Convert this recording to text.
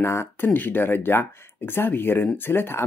ትንሽ ደረጃ እግዚአብሔርን።